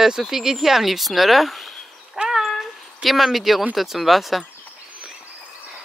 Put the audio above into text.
Sophie geht hier am liebsten, oder? Komm. Geh mal mit dir runter zum Wasser.